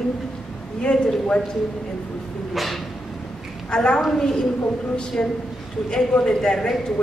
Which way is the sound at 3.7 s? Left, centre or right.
Left.